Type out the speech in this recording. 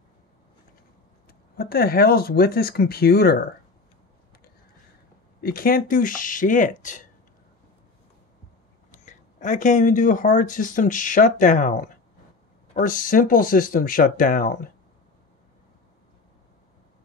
What the hell's with this computer? It can't do shit. I can't even do a hard system shutdown. Or simple system shutdown.